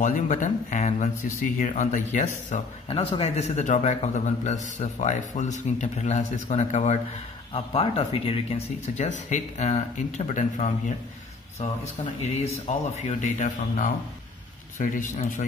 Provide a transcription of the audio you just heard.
Volume button, and once you see here on the yes, so and also guys, this is the drawback of the OnePlus 5 full screen tempered glass. It's gonna cover a part of it here, you can see. So just hit enter button from here. So it's gonna erase all of your data from now. So it is showing.